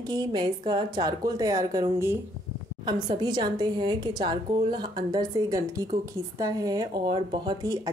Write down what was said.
कि मैं इसका चारकोल तैयार करूंगी। हम सभी जानते हैं कि चारकोल अंदर से गंदगी को खींचता है और बहुत ही।